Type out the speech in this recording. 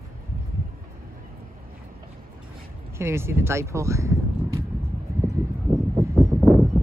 Can't even see the dipole.